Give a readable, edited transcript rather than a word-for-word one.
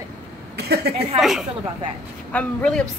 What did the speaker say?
And how do you feel about that? I'm really upset.